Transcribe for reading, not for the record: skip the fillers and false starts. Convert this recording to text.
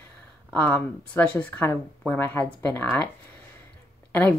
So that's just kind of where my head's been at. And I